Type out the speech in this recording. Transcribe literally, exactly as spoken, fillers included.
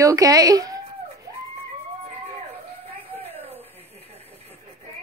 Okay?